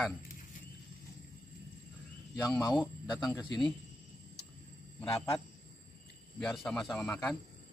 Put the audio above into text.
Yang mau datang ke sini merapat biar sama-sama makan.